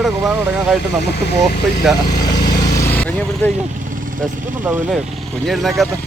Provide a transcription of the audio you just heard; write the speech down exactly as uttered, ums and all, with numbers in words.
കുർബാന തുടങ്ങാനായിട്ട് നമ്മൾ പോയില്ല. ഇറങ്ങിയപ്പോഴത്തേക്കും വിശക്കുന്നുണ്ടാവും അല്ലേ? കുഞ്ഞെഴുന്നേക്കാത്ത.